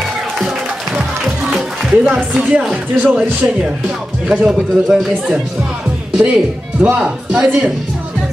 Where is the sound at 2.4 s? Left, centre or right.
Centre.